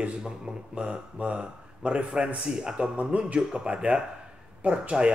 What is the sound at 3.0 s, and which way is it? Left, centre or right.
Speech, right.